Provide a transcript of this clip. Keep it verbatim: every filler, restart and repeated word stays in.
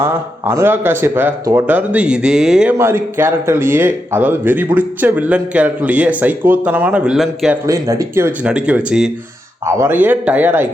அனுராக் காஷ்யப்பை தொடர்ந்து இதே மாதிரி கேரக்டர்லேயே, அதாவது வெறி பிடிச்ச வில்லன் கேரக்டர்லேயே, சைக்கோத்தனமான வில்லன் கேரக்டர்லேயே நடிக்க வச்சு நடிக்க வச்சு அவரையே டயர்டாக்கி.